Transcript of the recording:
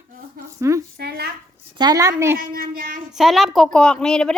หืม สายลับ สายลับนี่ รายงานยาย สายลับกกอกนี่ไม่ไ